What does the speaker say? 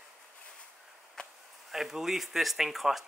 I believe this thing cost